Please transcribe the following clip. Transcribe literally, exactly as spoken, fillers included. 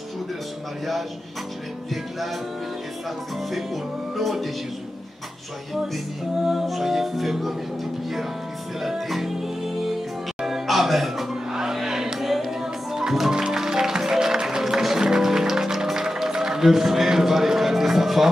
Dissoudre ce mariage, je le déclare nul et sans effet au nom de Jésus. Soyez bénis, soyez féconds, multipliés, remplissez la terre. Amen. Le frère va regarder sa femme.